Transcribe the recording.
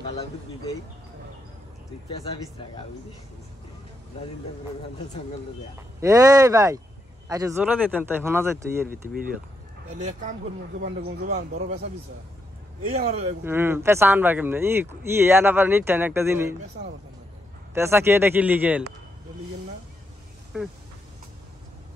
বালা বুদ্ধি দেই, তুই পেঁচা পিসা গা বুঝি রাজেন্দ্রপুরের জঙ্গল দেয়া। এই ভাই আচ্ছা জোরে দিতেন তাই শোনা যায় তো ইয়ের ভিতরে ভিডিও। তাহলে এক কাম করবো, জোবান জোবান বড় পেঁচা পিসা এই আমার পেঁচা আনবা কেমনে? ই ই আনা পারে নিটান একটা জিনিস। পেঁচা না পারতাম না। পেঁচা কি এটা কি লিগেল? লিগেল না।